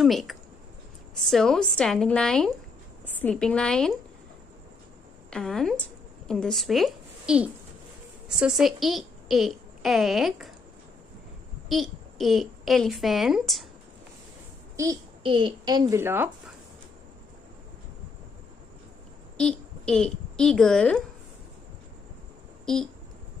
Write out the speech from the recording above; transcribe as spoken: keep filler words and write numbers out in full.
Make. So standing line, sleeping line, and in this way E. So say E A egg, E A elephant, E A envelope, E A eagle, E.